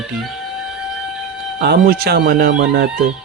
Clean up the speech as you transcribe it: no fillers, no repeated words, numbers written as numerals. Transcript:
आमुच्या मन मनत.